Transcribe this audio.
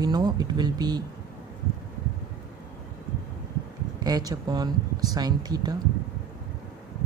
We know it will be h upon sine theta.